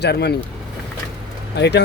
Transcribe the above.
Germany. আর এটা।